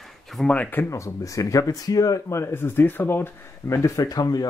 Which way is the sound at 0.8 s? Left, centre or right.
Left.